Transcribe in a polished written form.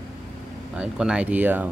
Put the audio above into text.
Đấy, con này thì.